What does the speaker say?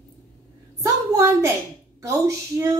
Someone that ghosts you.